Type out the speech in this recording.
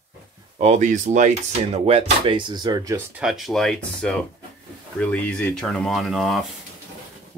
All these lights in the wet spaces are just touch lights, so really easy to turn them on and off.